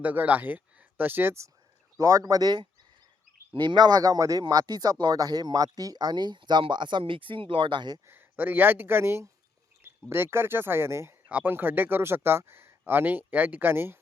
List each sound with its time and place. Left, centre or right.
0.0 s speech: right
2.0 s speech: right
4.2 s speech: right
8.0 s speech: right
11.3 s speech: right